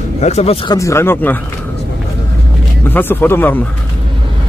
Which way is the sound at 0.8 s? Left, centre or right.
Centre.